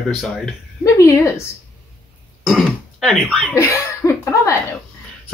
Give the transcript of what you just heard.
Other side. Maybe he is. Anyway. And on that note.